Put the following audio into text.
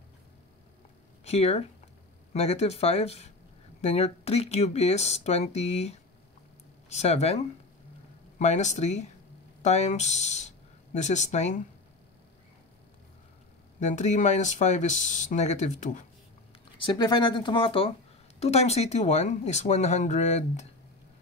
Here, negative 5. Then your 3 cube is 27 minus 3 times, this is 9. Then 3 minus 5 is negative 2. Simplify natin itong mga to. 2 times 81 is 100.